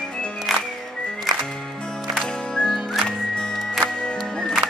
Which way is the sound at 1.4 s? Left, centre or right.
Centre.